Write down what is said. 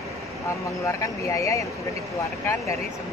Mengeluarkan biaya yang sudah dikeluarkan dari.